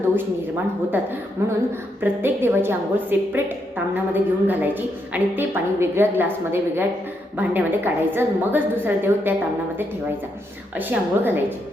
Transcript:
दोष निर्माण होतात. म्हणून प्रत्येक देवाची आंघोळ सेपरेट तामणामध्ये घेऊन घालायची आणि ते पाणी वेगळ्या ग्लासमध्ये, वेगळ्या भांड्यामध्ये काढायचं, मगच दुसरा देव त्या तामणामध्ये ठेवायचा. अशी आंघोळ घालायची.